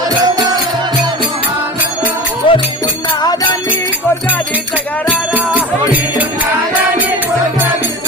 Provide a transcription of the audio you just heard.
కోరి ఉన్నదాన్ని కొరగాది తగరారా.